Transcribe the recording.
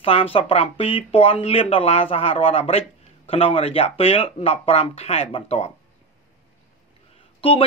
37,000 លានដុល្លារសហរដ្ឋអាមេរិកក្នុងរយៈពេល15ខែបន្ទាប់។ គូ